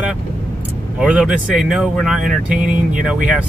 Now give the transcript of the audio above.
Or they'll just say, no, we're not entertaining. You know, we have